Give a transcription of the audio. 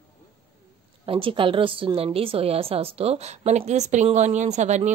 మంచి కలర్ వస్తుందండి సోయా సాస్తో. మనకి స్ప్రింగ్ ఆనియన్స్ అవన్నీ.